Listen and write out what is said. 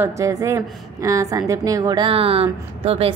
వచ్చేసి సందీప్ని కూడా తోపేసి.